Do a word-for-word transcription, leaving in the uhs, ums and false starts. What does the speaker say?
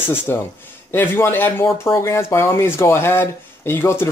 System. And if you want to add more programs, by all means go ahead and you go through the